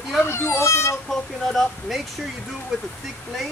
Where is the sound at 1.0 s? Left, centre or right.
Centre.